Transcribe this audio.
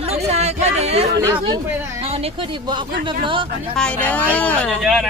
ลูกชายค่อยเด้อ เอาอันนี้ขึ้นอีกบ่เอาขึ้นแบบเลอะไปเด้อ เยอะๆนะ